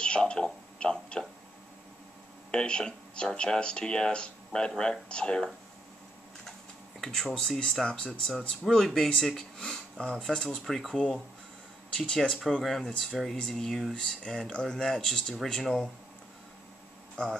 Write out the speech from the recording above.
Shuttle, jump to Station, search STS, red rects here. Control C stops it, so it's really basic. Festival's pretty cool. TTS program that's very easy to use, and other than that, it's just the original.